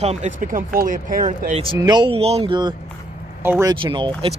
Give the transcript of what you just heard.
It's become fully apparent that it's no longer original. It's